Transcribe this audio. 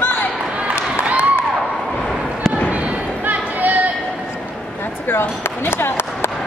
That's a girl. Finish up.